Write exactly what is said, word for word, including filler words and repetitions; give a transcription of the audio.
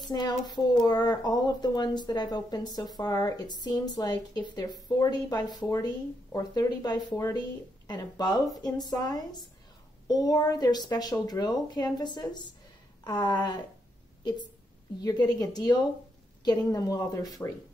Now for all of the ones that I've opened so far, it seems like if they're forty by forty or thirty by forty and above in size, or they're special drill canvases, uh, it's you're getting a deal getting them while they're free.